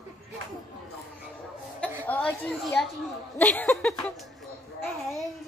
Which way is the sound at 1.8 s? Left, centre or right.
Centre.